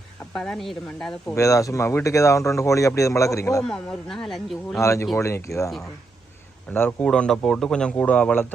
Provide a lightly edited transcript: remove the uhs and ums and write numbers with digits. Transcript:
அப்பதான் நீர் மண்டாத இப்போ ஏதாவது சும்மா வீட்டுக்கு ஏதாவது ஒன்று ரெண்டு கோழி அப்படி எதுவும் வளர்க்குறீங்களா? ஆமாம், ஒரு 4-5 கோழி. 4-5 கோழி நிற்குதா? ரெண்டாவது கூட ஒன்றை போட்டு கொஞ்சம் கூட வளர்த்து.